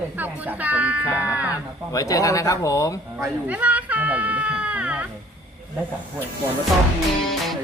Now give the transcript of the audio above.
ขอบคุณค่ะ ครับไว้เจอกันนะครับผม ไปอยู่ บ๊ายบายค่ะ นั่นแหละหรือได้แข่งครั้งแรกเลย ได้สองถ้วย ก่อนมาต้อม.